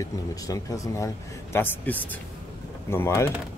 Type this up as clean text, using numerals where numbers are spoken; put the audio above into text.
Mit Standpersonal. Das ist normal.